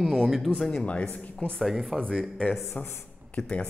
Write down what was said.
Nome dos animais que conseguem fazer essas, que tem